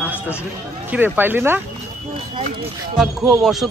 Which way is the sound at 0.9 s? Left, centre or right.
Centre.